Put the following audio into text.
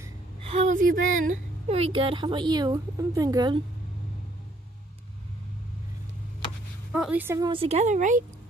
How have you been? Very good. How about you? I've been good. Well, at least everyone's together, right?